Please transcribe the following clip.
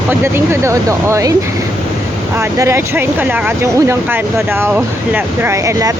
Pagdating ko doon, diretsahin ko lang at yung unang kanto daw, left, right, and left.